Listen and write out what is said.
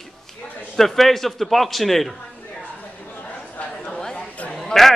The face of the Boxinator. What? Yeah,